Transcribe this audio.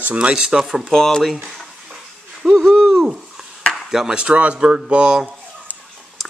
Some nice stuff from Paulie. Woohoo! Got my Strasburg ball.